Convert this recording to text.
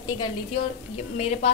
कर ली थी और मेरे पास।